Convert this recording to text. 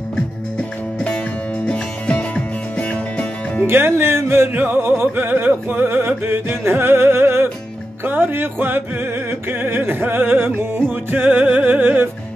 Gelê mirove xwe bidin hev, karê xwe bikin hemû tev.